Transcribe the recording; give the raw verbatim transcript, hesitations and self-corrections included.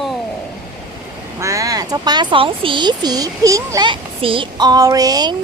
มาเจ้าปลาสองสีสี pink และสี orange.